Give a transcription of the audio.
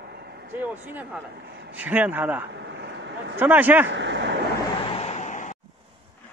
这是我训练他的。训练他的，张大仙。